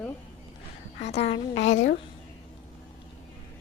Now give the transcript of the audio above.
അതാണ് ഉണ്ടായത്.